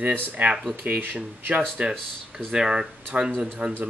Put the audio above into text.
This application justice, because there are tons and tons of